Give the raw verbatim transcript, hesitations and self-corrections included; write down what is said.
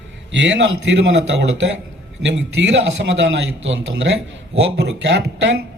ಏನು ಅಲ್ಲಿ ತೀರ್ಮಾನ ತಗೊಳುತ್ತೆ. ನಿಮ್ಗೆ ತೀರಾ ಅಸಮಾಧಾನ ಇತ್ತು ಅಂತಂದರೆ ಒಬ್ಬರು ಕ್ಯಾಪ್ಟನ್.